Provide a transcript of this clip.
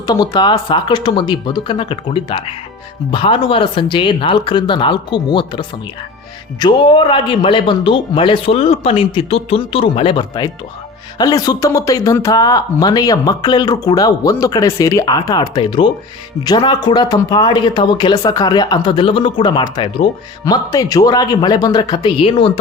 ಸುತ್ತಮುತ್ತ ಸಾಕಷ್ಟು ಮಂದಿ ಬದುಕನ್ನ ಕಟ್ಕೊಂಡಿದ್ದಾರೆ. ಭಾನುವಾರ ಸಂಜೆ 4ರಿಂದ 4:30 ಸಮಯ. ಜೋರಾಗಿ ಮಳೆ ಬಂದು ಮಳೆ ಸ್ವಲ್ಪ ನಿಂತಿತ್ತು, ತುಂತುರು ಮಳೆ ಬರ್ತಾ ಇತ್ತು. ಅಲ್ಲಿ ಸುತ್ತಮುತ್ತ ಇದ್ದಂಥ ಮನೆಯ ಮಕ್ಕಳೆಲ್ಲರೂ ಕೂಡ ಒಂದು ಕಡೆ ಸೇರಿ ಆಟ ಆಡ್ತಾ ಇದ್ರು. ಜನ ಕೂಡ ತಂಪಾಡಿಗೆ ತಾವು ಕೆಲಸ ಕಾರ್ಯ ಅಂಥದ್ದೆಲ್ಲವನ್ನೂ ಕೂಡ ಮಾಡ್ತಾ ಇದ್ರು. ಮತ್ತೆ ಜೋರಾಗಿ ಮಳೆ ಬಂದ್ರೆ ಕತೆ ಏನು ಅಂತ.